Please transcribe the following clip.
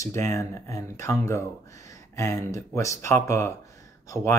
Sudan and Congo and West Papua, Hawaii.